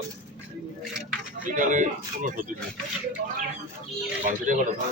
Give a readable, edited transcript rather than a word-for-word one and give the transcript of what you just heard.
বিকালে 1500 দিব। বাকি টাকাটা।